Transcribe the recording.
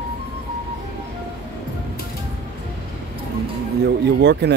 You're working